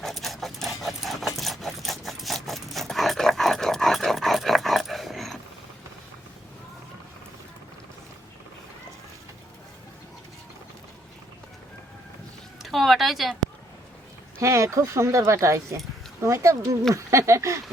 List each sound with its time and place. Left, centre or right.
0.0 s dog: centre
12.6 s a sound: centre
14.3 s speech: right